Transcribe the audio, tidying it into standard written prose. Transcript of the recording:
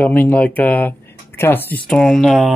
I mean, like Bikasti Stone.